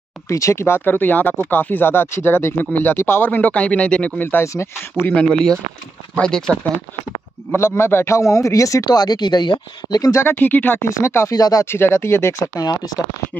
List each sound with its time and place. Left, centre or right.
0.3 s speech: left; by 4.1 s centre
4.2 s speech: left
4.5 s speech: left
5.1 s speech: centre
7.5 s a man's voice: left
9.8 s speech: left
10.2 s speech: left
10.9 s speech: left
11.3 s speech: left
11.6 s speech: left
12.5 s speech: left